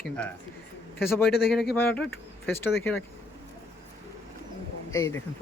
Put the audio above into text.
কিন্তু। হ্যাঁ। ফেস বডিটা দেখে রাখি, পায়রাটা একটু ফেসটা দেখে রাখি। এই দেখুন।